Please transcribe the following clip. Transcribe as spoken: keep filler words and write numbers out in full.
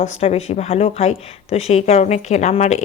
সসটা বেশি ভালো খাই, তো সেই কারণে খেলাম। আর।